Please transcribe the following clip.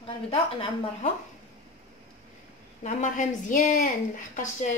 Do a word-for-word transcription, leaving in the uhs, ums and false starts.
غنبدا نعمرها نعمرها مزيان لحقاش.